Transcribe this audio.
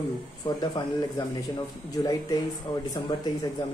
For the final examination of July 23 और दिसंबर 23 examination.